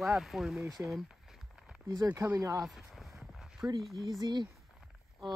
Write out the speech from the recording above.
Slab formation. These are coming off pretty easy.